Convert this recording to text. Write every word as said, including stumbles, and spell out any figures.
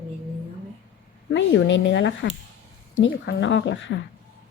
ในเนื้อไหม ไม่อยู่ในเนื้อแล้วค่ะ นี่อยู่ข้างนอกแล้วค่ะ